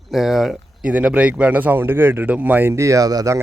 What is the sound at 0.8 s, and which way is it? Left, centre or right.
Speech, right.